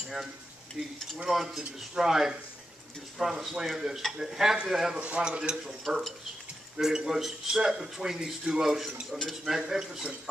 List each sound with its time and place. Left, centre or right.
1.1 s speech: centre
5.0 s speech: right
7.1 s speech: centre